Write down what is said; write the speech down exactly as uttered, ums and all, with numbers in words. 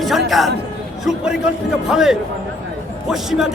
সরকার সুপরিকল্পিতভাবে পশ্চিমা।